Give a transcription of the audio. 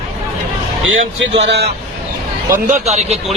AMC દ્વારા 15 તારીખે તોડી.